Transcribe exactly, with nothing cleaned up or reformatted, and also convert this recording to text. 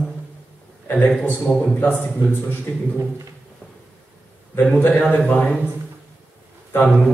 Elektrosmog und Plastikmüll zu ersticken droht. Wenn Mutter Erde weint, dann nur.